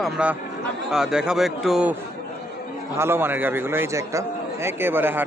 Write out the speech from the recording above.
আমরা দেখাবো একটু ভালো মানের গাভীগুলো। এই যে একটা একেবারে হাট।